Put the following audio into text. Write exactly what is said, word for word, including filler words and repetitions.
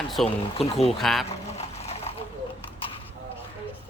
ส่งคุณครูครับ